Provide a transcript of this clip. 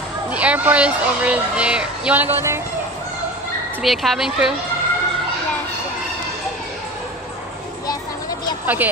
The airport is over there. You want to go there? To be a cabin crew? Yes. Yes, I want to be a Okay.